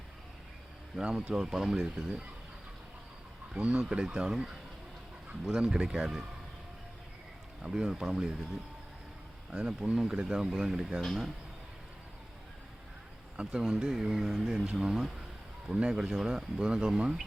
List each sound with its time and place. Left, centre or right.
1.0 s speech: right
1.4 s speech: centre
3.5 s speech: centre
7.6 s speech: centre
9.5 s speech: right
13.3 s speech: centre